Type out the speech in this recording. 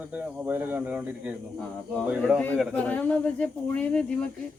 മൊബൈലൊക്കെ കണ്ടുകൊണ്ടിരിക്കുകയായിരുന്നു. അപ്പൊ ഇവിടെ വന്ന് കിടക്കുന്നത്. പറയണത് വെച്ചാൽ പുഴയിന്ന് ഇതിമക്ക്.